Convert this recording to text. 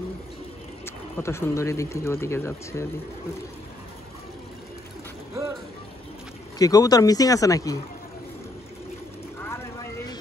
কত সুন্দর এদিক থেকে ওদিকে যাচ্ছে। কি কবুতর মিসিং আছে নাকি?